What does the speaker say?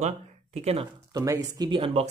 ठीक है ना। तो मैं इसकी भी अनबॉक्सिंग।